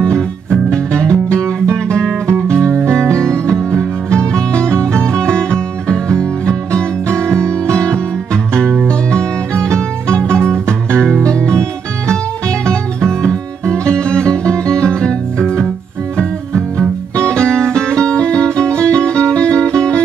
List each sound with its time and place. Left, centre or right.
0.0 s music: centre